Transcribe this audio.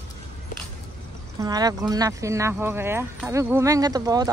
हमारा घूमना फिरना हो गया। अभी घूमेंगे तो बहुत।